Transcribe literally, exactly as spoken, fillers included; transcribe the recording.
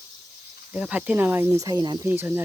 내가 밭에 나와 있는 사이 남편이 전화를.